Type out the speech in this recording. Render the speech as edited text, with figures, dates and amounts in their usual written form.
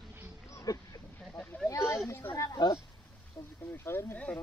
قصدك انه شاعر.